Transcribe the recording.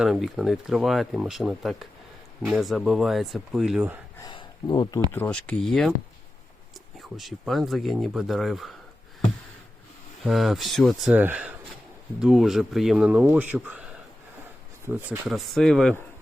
Вікна не відкриваєте, машина так не забивається пилю. Ну, тут трошки є. І хоч і пензлик я ніби дарив. Все це дуже приємно на ощуп. Все це красиве.